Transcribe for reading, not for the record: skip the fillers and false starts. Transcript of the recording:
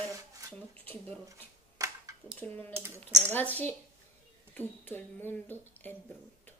Siamo tutti brutti. Tutto il mondo è brutto, ragazzi. Tutto il mondo è brutto.